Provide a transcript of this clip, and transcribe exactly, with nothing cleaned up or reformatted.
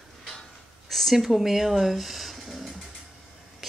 Simple meal of